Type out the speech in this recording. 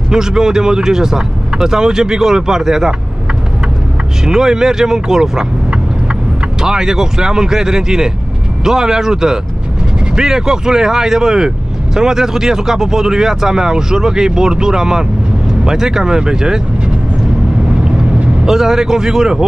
Nu știu pe unde mă duce și ăsta. Ăsta mă duce pe acolo, pe partea aia, da. Și noi mergem încolo, fra. Haide, Coxule, am încredere în tine. Doamne ajută! Bine, Coxule, haide, bă! Să nu mă trec cu tine sub capul podului, viața mea. Ușor, bă, că e bordura, man. Mai trec camionul pe aici, vezi? Ăsta se reconfigură.